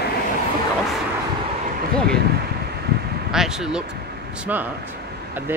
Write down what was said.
Fuck off. I'm vlogging. I actually look smart, and they